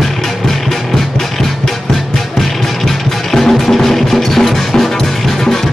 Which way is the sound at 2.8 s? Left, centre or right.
Centre.